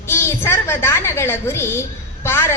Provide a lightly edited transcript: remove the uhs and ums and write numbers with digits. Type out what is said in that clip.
ಈ ಸರ್ವದಾನಗಳ ಗುರಿ. ಪಾರ.